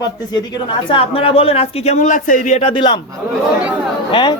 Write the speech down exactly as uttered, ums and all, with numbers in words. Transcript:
পারতেছি এদিকে। আচ্ছা, আপনারা বলেন আজকে কেমন লাগছে এই বিয়েটা দিলাম? হ্যাঁ।